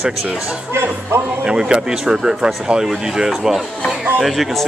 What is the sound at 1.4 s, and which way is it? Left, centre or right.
Speech, right.